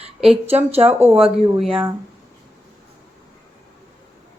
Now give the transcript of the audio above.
1 चमचा ओवा घेऊया.